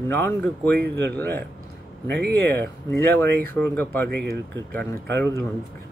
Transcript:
4 கோயில்களில் நிறைய நிலவறை சுரங்கப்பாதைகளுக்கான தரவுகள் வந்து.